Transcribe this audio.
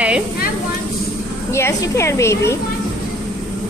Yes, you can, baby.